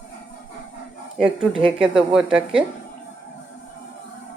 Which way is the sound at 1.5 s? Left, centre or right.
Right.